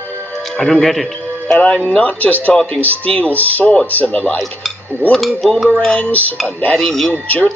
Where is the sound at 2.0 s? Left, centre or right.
Left.